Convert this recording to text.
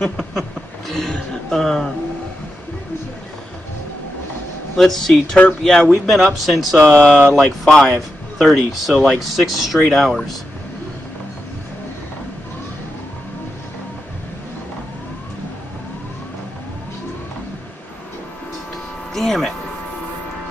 Let's see, Terp. Yeah, we've been up since like 5:30, so like 6 straight hours. Damn it.